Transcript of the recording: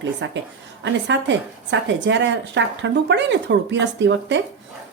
શકે. અને સાથે સાથે જ્યારે શાક ઠંડુ પડે ને થોડું પીરસતી વખતે.